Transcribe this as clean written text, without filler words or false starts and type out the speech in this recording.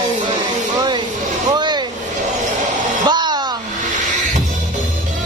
Uy! Uy! Bang!